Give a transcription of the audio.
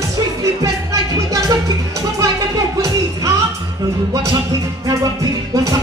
Streets, sleepless night we are looking, but find the food we eat, huh? Now you watch up it, now rap it, what's up?